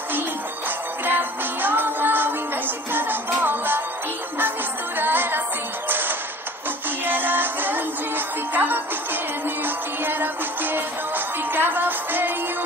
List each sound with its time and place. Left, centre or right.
0.7 s music: right
4.9 s music: right